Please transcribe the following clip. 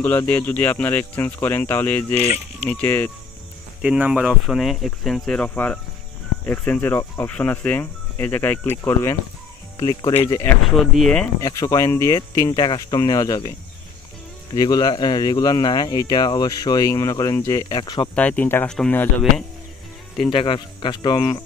গুলো দিয়ে যদি আপনারা এক্সচেঞ্জ করেন তাহলে যে নিচে 3 নাম্বার অপশনে এক্সচেঞ্জের অপশন আছে, এই জায়গায় ক্লিক করবেন। ক্লিক করে এই যে 100 কয়েন দিয়ে 3টা কাস্টম নেওয়া যাবে। রেগুলার না, এইটা অবশ্যই মনে করেন যে এক সপ্তাহে 3টা কাস্টম নেওয়া যাবে। 3টা কাস্টম।